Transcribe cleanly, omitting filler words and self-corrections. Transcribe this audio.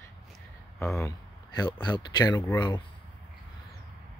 Help the channel grow.